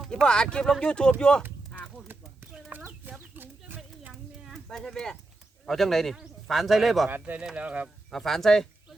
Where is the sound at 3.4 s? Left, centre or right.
Right.